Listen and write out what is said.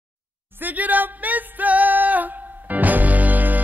Sing it up, mister.